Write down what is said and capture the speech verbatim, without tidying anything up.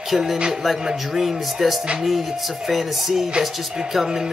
Killing it like my dream is destiny. It's a fantasy that's just becoming.